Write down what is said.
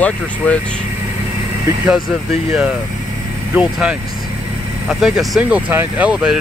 ElectroSwitch because of the dual tanks. I think a single tank elevated